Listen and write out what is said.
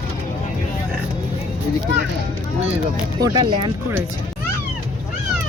ওটা ল্যান্ড করেছে।